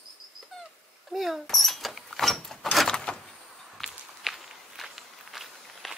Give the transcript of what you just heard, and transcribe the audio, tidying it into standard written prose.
Meow.